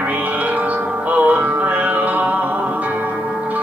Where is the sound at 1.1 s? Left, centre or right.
Right.